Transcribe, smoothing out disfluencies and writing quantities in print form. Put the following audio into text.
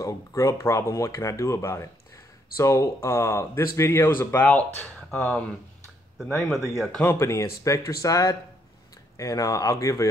Grub problem, what can I do about it? So this video is about the name of the company is Spectracide, and I'll give